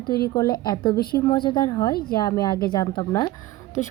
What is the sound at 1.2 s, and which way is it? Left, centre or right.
A woman's voice, centre.